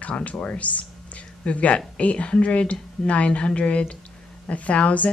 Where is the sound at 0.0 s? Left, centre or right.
Left.